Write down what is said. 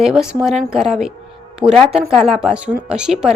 दैवस्मरण करावे. पुरातन कालापासून अशी.